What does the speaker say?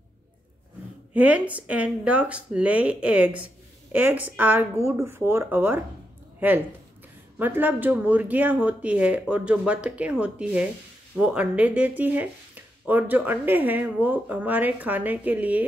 Hens and ducks lay eggs. Eggs are good for our health. मतलब जो मुर्गियां होती है और जो बतखें होती है वो अंडे देती है और जो अंडे हैं वो हमारे खाने के लिए।